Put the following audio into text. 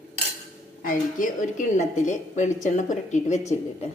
അതിലേക്ക് ഒരു കിണ്ണത്തിൽ വെളിച്ചെണ്ണ പുരട്ടിയിട്ട് വെച്ചിട്ടുണ്ട്.